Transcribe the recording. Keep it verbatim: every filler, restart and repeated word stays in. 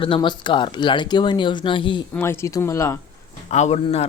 नमस्कार, लाडकी बहीण योजना ही माहिती तुम्हाला आवडणार.